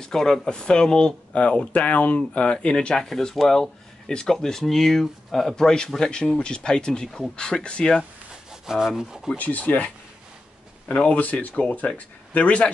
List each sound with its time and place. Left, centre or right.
0.0 s speech: centre
1.3 s speech: left
3.0 s speech: centre
5.9 s speech: centre
8.6 s rub: centre
9.4 s speech: left
11.0 s speech: left